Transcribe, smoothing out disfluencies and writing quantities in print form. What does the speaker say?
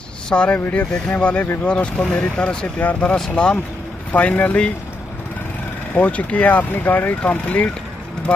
सारे वीडियो देखने वाले व्यूअर्स को मेरी तरफ से प्यार भरा सलाम। फाइनली हो चुकी है अपनी गाड़ी कंप्लीट।